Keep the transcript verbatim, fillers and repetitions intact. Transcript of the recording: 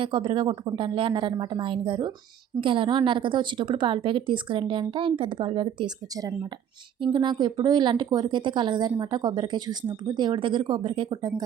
కొబ్బరికాయ కొట్టుకుంటానులే అన్నారనమాట మా ఆయన గారు. ఇంకెలానో అన్నారు కదా, వచ్చేటప్పుడు పాల ప్యాకెట్ తీసుకురండి అంటే ఆయన పెద్ద పాల ప్యాకెట్ తీసుకొచ్చారనమాట. ఇంకా నాకు ఎప్పుడూ ఇలాంటి కోరిక అయితే కలగదనమాట కొబ్బరికాయ చూసినప్పుడు. దేవుడి దగ్గర కొబ్బరికాయ కొట్టాం.